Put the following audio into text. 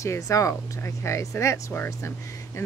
Years old. Okay, so that's worrisome. And